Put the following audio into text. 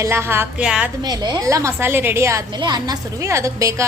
ಎಲ್ಲ ಹಾಕಿ ಆದಮೇಲೆ, ಎಲ್ಲ ಮಸಾಲೆ ರೆಡಿ ಆದಮೇಲೆ ಅನ್ನ ಸುರುವಿ ಅದಕ್ಕೆ.